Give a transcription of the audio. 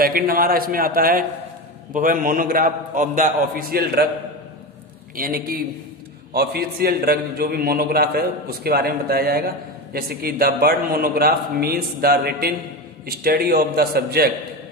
Second हमारा इसमें आता है वो है monograph of the official drug, यानी कि ऑफिशियल ड्रग जो भी मोनोग्राफ है उसके बारे में बताया जाएगा। जैसे कि the word monograph means the written study of the subject.